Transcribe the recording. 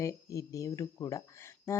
ಈ ದೇವರು ಕೂಡ.